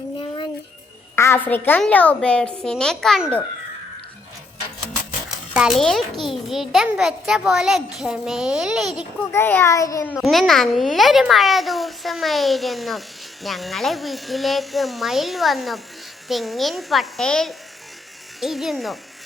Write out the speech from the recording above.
African love ബേർഡ്സിനെ കണ്ടു. തലയിൽ കിരീടം വെച്ച പോലെ ഗമയിൽ ഇരിക്കുകയായിരുന്നു. ഇന്ന് നല്ലൊരു മഴ ദിവസമായിരുന്നു. ഞങ്ങളെ വീട്ടിലേക്ക് മയിൽ വന്നു. തെങ്ങിൻ പട്ടയിൽ ഇരുന്നു.